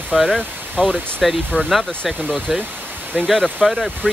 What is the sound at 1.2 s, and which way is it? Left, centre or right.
Speech, centre.